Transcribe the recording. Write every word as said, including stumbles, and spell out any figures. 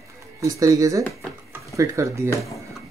इस तरीके से फिट कर दिया है।